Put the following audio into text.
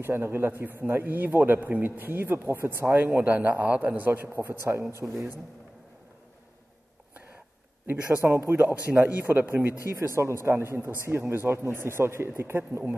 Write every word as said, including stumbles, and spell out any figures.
Eine relativ naive oder primitive Prophezeiung oder eine Art, eine solche Prophezeiung zu lesen? Liebe Schwestern und Brüder, ob sie naiv oder primitiv ist, soll uns gar nicht interessieren. Wir sollten uns nicht solche Etiketten umhängen.